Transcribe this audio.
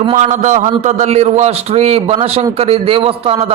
ನಿರ್ಮಾಣದ ಹಂತದಲ್ಲಿರುವ ಶ್ರೀ ಬನಶಂಕರಿ ದೇವಸ್ಥಾನದ.